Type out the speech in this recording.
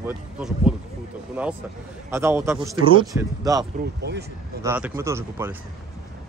В эту тоже воду какую-то окунался. А там вот так вот штык Пруд? торчит. Да, в пруд, помнишь? Да, так мы тоже купались там.